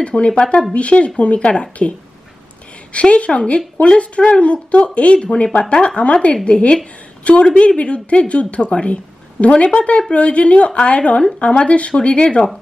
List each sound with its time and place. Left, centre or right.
0.0 s a woman's voice: left